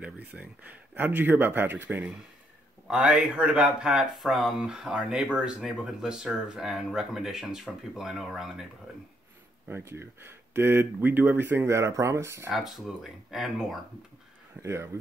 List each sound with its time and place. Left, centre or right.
0.0 s speech: right
2.9 s speech: centre
9.7 s speech: right
12.4 s speech: centre
14.6 s speech: right